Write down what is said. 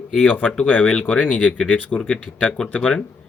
এই অফারটুকু অ্যাভেল করে নিজের ক্রেডিট স্কোরকে ঠিকঠাক করতে পারেন।